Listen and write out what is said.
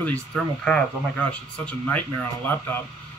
These thermal pads, oh my gosh, it's such a nightmare on a laptop.